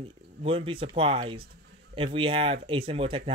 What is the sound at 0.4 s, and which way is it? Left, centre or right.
Speech, right.